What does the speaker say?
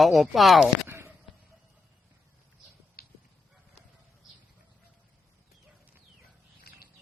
อบอ้าว